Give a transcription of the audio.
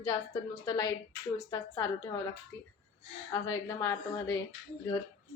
जास्त नुसतं लाईट 24 तास चालू ठेवावं लागते. असं एकदम आतमध्ये घर.